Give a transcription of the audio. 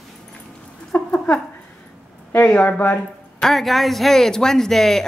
There you are, bud. All right, guys. Hey, it's Wednesday.